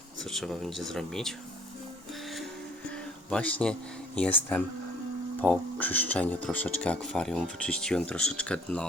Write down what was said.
Co trzeba będzie zrobić? Właśnie jestem po czyszczeniu troszeczkę akwarium. Wyczyściłem troszeczkę dno.